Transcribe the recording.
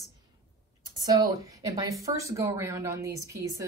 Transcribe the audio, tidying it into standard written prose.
So in my first go around on these pieces,